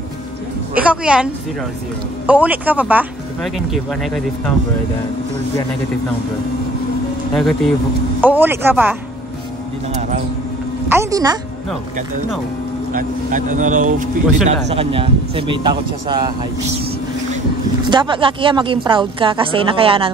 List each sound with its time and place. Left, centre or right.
0.7 s speech: centre
7.3 s speech: centre
10.9 s a woman's voice: centre
12.9 s a woman's voice: centre
17.8 s a woman's voice: centre